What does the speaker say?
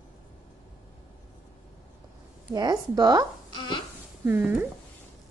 Yes, B. A.